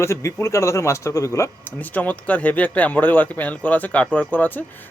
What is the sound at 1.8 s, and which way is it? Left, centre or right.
A man's voice, centre.